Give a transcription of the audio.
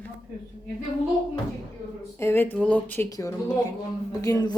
Ne yapıyorsun? Evde vlog mu çekiyoruz? Evet, vlog çekiyorum bugün. Vlog onun. Bugün.